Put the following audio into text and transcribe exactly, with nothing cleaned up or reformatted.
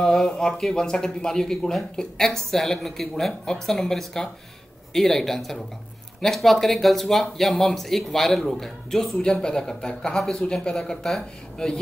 आपके वंशागत बीमारियों के गुण हैं? तो एक्स सहलग्न के गुण है। ऑप्शन नंबर इसका ए राइट आंसर होगा। नेक्स्ट बात करें, गलसुआ या मम्स एक वायरल रोग है जो सूजन पैदा करता है। कहाँ पे सूजन पैदा करता है?